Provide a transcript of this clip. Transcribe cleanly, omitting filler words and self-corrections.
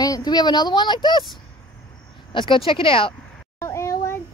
Do we have another one like this? Let's go check it out.